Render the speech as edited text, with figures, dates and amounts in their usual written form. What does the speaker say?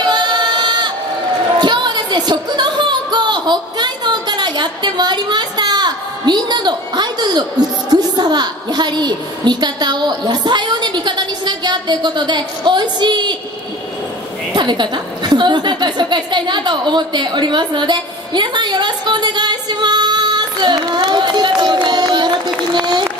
今日はですね、食の宝庫北海道からやってまいりました。みんなのアイドルの美しさはやはり味方を、野菜をね、味方にしなきゃということで、美味しい食べ方をなんか紹介したいなと思っておりますので、皆さんよろしくお願いします。はい、ありがとうございます。ね。